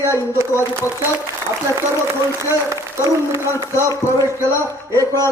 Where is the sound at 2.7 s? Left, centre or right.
Right.